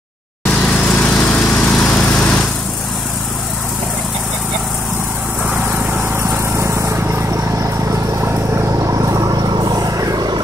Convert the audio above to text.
(no speech)